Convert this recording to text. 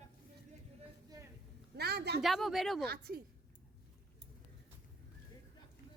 না, যাবো, বেরোবো। আছি।